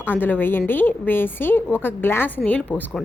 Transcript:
అందులో వేయండి. వేసి ఒక గ్లాస్ నీళ్ళు పోసుకోండి.